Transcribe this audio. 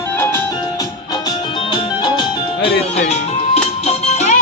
अरे तेरी।